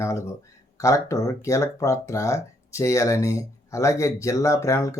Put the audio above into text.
4. Collector కీలక పాత్ర చేయాలని, అలాగే జిల్లా ప్రణాళిక.